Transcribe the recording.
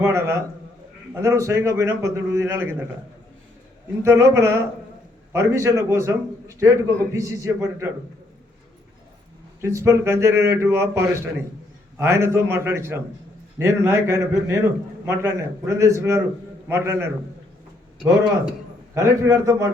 కాపాడాలా? అందరం స్వయంగా పోయినాం 13 దినాల కిందట. ఇంత లోపల పర్మిషన్ల కోసం స్టేట్కి ఒక పీసీసీ పట్టాడు, principal conservative of forest అని. ఆయనతో మాట్లాడించినాం. నేను నాయక్ ఆయన పేరు, నేను మాట్లాడినా, పురంధేశ్వరి గారు మాట్లాడినారు, గౌరవ కలెక్టర్ గారితో.